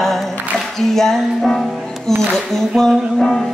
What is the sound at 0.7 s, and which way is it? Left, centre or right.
Music, centre.